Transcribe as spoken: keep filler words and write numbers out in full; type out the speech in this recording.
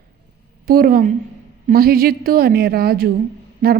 పూర్వం మహిజిత్తు అనే రాజు.